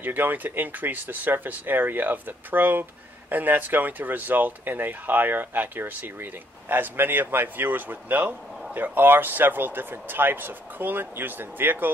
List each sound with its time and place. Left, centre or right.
0.0 s speech: right